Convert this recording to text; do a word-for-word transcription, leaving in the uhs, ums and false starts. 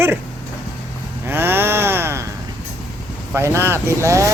อ่า ไฟหน้าติดแล้